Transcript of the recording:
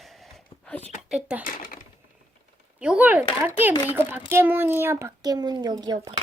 됐다. 요걸 밖에 뭐 이거 밖에 문이야, 밖에 문 여기요.